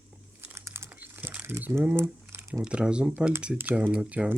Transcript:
Ось так візьмемо. От разом пальці тягну, тягну.